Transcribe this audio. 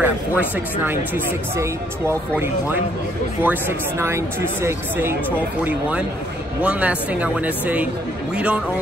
At 469-268-1241, 469-268-1241. One last thing I want to say, we don't